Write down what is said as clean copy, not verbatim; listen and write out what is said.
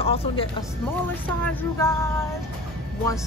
Also get a smaller size, you guys.